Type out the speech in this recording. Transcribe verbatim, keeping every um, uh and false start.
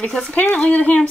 Because apparently the